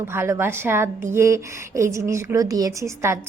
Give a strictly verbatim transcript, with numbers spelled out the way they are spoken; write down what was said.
ভালোবাসা দিয়ে এই জিনিসগুলো দিয়েছিস তার।